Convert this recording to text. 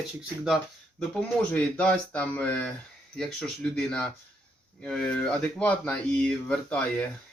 Завжди допоможе і дасть там, якщо ж людина адекватна і вертає.